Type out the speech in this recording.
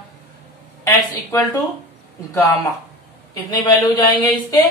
X equal to gamma. कितने value जाएंगे इसके?